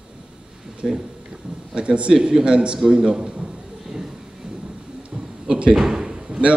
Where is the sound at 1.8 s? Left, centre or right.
Right.